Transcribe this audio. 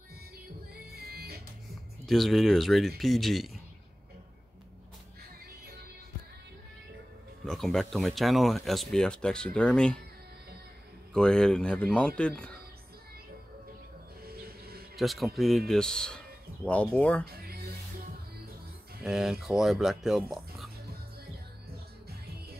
This video is rated PG. Welcome back to my channel, SBF Taxidermy. Go ahead and have it mounted. Just completed this wild boar and Kauai blacktail buck.